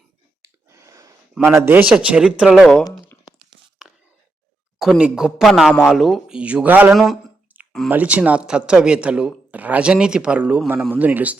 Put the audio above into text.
మన దేశ చరిత్రలో కొన్ని గొప్ప నామాలు, యుగాలను మలిచిన తత్వవేత్తలు, రాజనీతి పరులు మన ముందు నిలుస్తారు.